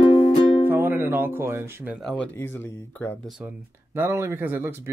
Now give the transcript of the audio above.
If I wanted an all koa instrument, I would easily grab this one. Not only because it looks beautiful.